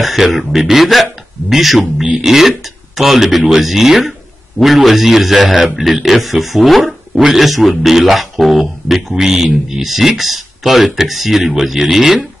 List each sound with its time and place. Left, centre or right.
0.0 s speech: centre